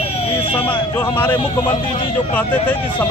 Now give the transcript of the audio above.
कि जो हमारे मुख्यमंत्री जी जो कहते थे कि।